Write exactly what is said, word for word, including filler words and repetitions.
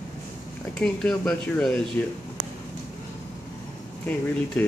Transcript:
I can't tell about your eyes yet. Can't really tell.